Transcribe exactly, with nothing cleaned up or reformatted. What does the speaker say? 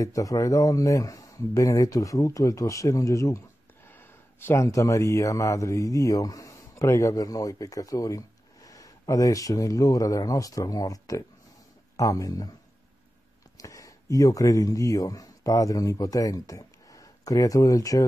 Fra le donne, benedetto il frutto del tuo seno, Gesù. Santa Maria, Madre di Dio, prega per noi peccatori, adesso e nell'ora della nostra morte. Amen. Io credo in Dio, Padre Onnipotente, Creatore del cielo.